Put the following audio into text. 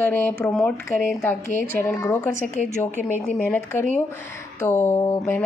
करें, प्रमोट करें, ताकि चैनल ग्रो कर सके, जो कि मैं इतनी मेहनत कर रही हूँ। तो मेहनत।